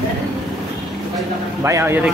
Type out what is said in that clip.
भाई। हाँ ये।